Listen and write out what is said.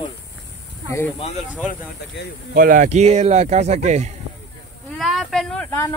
Tomando el sol, está aquello. Hola, aquí es la casa que... La penúltima.